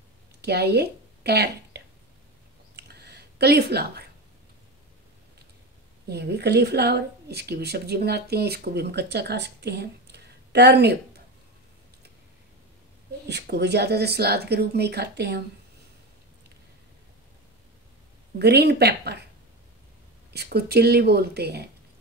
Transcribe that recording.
क्या ये? Carat. Cauliflower, ये भी कलीफ्लावर, इसकी भी सब्जी बनाते हैं, इसको भी हम कच्चा खा सकते हैं। टर्निप, इसको भी ज़्यादातर सलाद के रूप में ही खाते हैं हम। ग्रीन पेपर, इसको चिल्ली बोलते हैं।